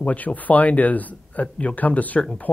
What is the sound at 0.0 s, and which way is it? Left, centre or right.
Speech, left.